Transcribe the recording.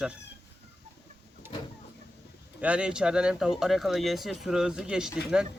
Yani içeriden hem tavuklar yakala gelsin, süre hızlı geçtiğinden.